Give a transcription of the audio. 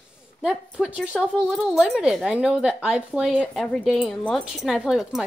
That puts yourself a little limited. I know that I play it every day in lunch, and I play with my